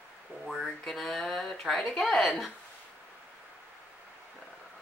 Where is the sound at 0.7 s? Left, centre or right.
Centre.